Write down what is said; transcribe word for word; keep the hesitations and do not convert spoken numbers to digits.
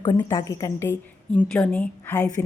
కొన్ని తాగే కంటే ఇంట్లోనే హైజీన్.